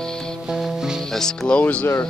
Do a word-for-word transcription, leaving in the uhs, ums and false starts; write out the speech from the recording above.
As closer.